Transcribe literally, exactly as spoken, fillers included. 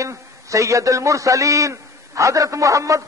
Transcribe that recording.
सैयदुल Mursaleen Hazrat Muhammad.